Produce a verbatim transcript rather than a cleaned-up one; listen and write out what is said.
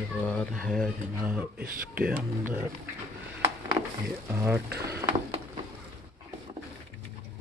बाद है जनाब इसके अंदर ये आठ।